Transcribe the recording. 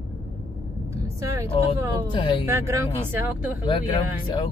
Saaid. Oo qof oo ogtahay backgroundkiisa ogta waxa uu yahay. Backgroundkiisa.